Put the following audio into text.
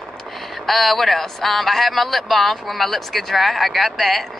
What else? I have my lip balm for when my lips get dry. I got that.